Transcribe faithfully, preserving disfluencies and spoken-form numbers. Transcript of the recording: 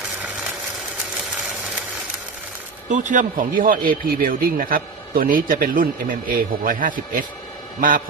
ตู้เชื่อมของยี่ห้อ เอ พี Welding นะครับ ตัวนี้จะเป็นรุ่น เอ็ม เอ็ม เอ หกร้อยห้าสิบ เอส มา